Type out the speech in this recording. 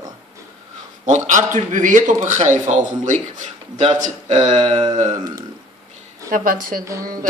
Want Arthur beweert op een gegeven ogenblik dat Dat wat ze doen.